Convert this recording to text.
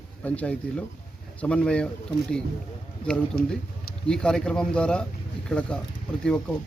పంచాయతీలో సమన్వయ కమిటీ జరుగుతుంది. ఈ కార్యక్రమం ద్వారా ఇక్కడ ప్రతి ఒక్క